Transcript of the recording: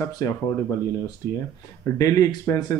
सबसे affordable university है। Daily expenses.